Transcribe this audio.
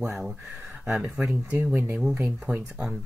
Well. If Reading do win, they will gain points on